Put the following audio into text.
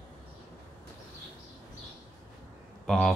Bar.